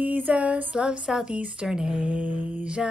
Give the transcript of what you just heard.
Jesus loves Southeastern Asia.